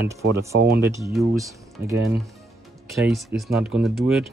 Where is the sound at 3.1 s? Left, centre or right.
Centre.